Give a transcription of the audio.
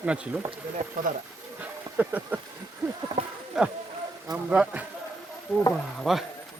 না ছিল। আমরা, ও বাবা।